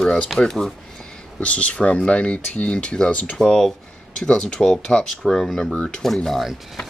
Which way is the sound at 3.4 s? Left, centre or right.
Centre.